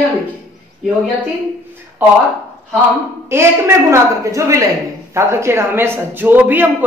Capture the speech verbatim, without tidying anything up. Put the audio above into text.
देखिए ये हो गया तीन, और हम एक में गुना करके जो भी लेंगे, याद रखिएगा हमेशा जो भी हमको।